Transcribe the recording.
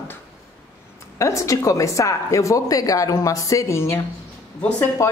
Antes de começar, eu vou pegar uma cerinha. Você pode